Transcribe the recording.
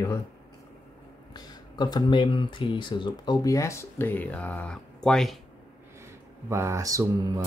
Hơn. Còn phần mềm thì sử dụng OBS để quay và dùng.